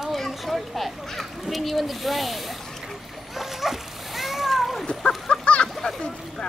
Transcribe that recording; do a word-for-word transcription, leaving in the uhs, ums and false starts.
Following the shortcut, putting you in the drain.